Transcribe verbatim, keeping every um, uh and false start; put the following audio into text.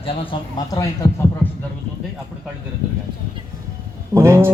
జలం సం- మంత్రం అయిన తర్వాత సంప్రోక్షణ జరుగుతుంది. అప్పుడు కళ్ళు తెరుద్దురు కానీ. ఉదయం.